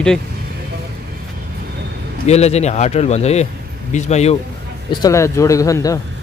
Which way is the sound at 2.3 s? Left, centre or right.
Left.